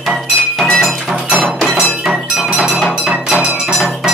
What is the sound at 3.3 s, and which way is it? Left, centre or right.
Music, centre.